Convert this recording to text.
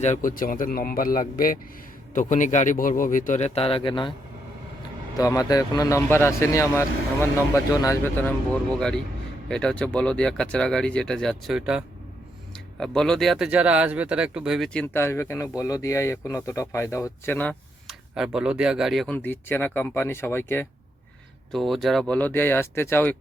করছে, আমাদের নম্বর লাগবে তখনই গাড়ি ভরবো ভিতরে, তার আগে নয়। তো আমাদের এখনও নাম্বার আসেনি, আমার নম্বর যখন আসবে তখন আমি ভরবো গাড়ি। এটা হচ্ছে বলদিয়া কাঁচরা গাড়ি যেটা যাচ্ছে ওইটা। আর বলদিয়াতে যারা আসবে তারা একটু ভেবে চিন্তা আসবে, কেন বলদিয়ায় এখন অতটা ফায়দা হচ্ছে না, আর বলদিয়া গাড়ি এখন দিচ্ছে না কোম্পানি সবাইকে। তো যারা বলদিয়ায় আসতে চাও।